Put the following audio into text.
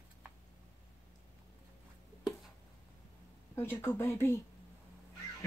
Where'd you go, baby?